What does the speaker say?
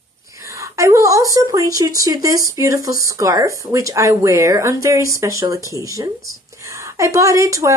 I will also point you to this beautiful scarf, which I wear on very special occasions. I bought it while